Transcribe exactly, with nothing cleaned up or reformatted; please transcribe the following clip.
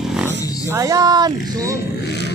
Ayan.